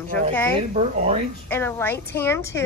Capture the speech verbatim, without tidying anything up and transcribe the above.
Okay? Right, burnt orange. And a light tan too.